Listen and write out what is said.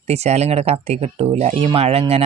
കത്തിച്ചാലും ഇങ്ങോട്ട് കത്തി കിട്ടൂല. ഈ മഴ ഇങ്ങനെ.